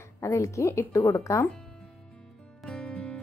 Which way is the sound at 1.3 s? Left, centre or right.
Left.